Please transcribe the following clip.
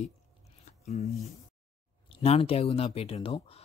நானும் தியாகும் தான் போயிட்டு இருந்தோம்.